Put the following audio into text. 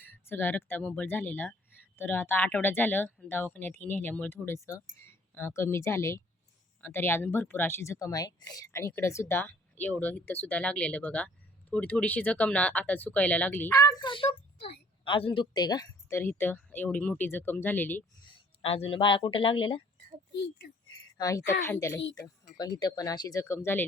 सगळा रक्ताबंबळ झालेला. तर आता आठवडा झालं दवाखान्यात ही नेल्यामुळे थोडंसं कमी झाले, तरी अजून भरपूर अशी जखम आहे. आणि इकडं सुद्धा एवढं इथं सुद्धा लागलेलं बघा, थोडी थोडीशी जखम ना आता सुकायला लागली. अजून दुखते का? तर इथं एवढी मोठी जखम झालेली. अजून बाळा कुठं लागलेला? हां, इथं खांद्याला, इथं इथं पण अशी जखम झालेली.